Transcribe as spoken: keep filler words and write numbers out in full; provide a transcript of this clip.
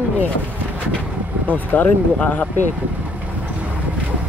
Oh, si Karen dua H P itu.